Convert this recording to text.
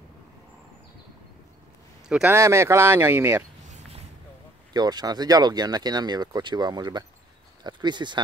Utána elmegyek a lányaimért. Gyorsan, az gyalog jönnek, én nem jövök kocsival most be. Tehát Quisisana.